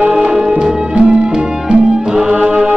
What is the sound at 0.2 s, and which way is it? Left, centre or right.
Music, centre.